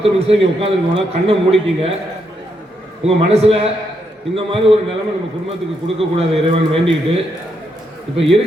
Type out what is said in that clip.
நிமிஷம் இங்கே உட்காந்துருக்கோம்னா கண்ணை மூடிக்கிங்க. உங்க மனசுல இந்த மாதிரி ஒரு நிலைமை நம்ம குடும்பத்துக்கு கொடுக்கக்கூடாது இறைவன் வேண்டிக்கிட்டு இப்ப.